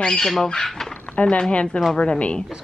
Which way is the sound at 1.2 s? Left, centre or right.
Left.